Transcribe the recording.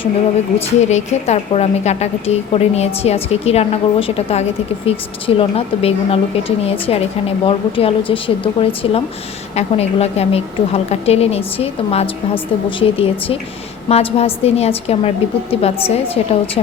সুন্দরভাবে গুছিয়ে রেখে তারপর আমি কাটাকাটি করে নিয়েছি। আজকে কি রান্না করব সেটা তো আগে থেকে ফিক্সড ছিল না, তো বেগুন আলু কেটে নিয়েছি। আর এখানে বরবটি আলু যে সেদ্ধ করেছিলাম, এখন এগুলাকে আমি একটু হালকা টেলে নিচ্ছি। তো মাছ ভাজতে বসিয়ে দিয়েছি। মাছ ভাজতে নিয়ে আজকে আমার বিপত্তি পাচ্ছে, সেটা হচ্ছে।